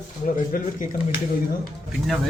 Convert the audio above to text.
നമ്മൾ red velvet കേക്കാണ് മേടിച്ചിട്ട്. പിന്നെ.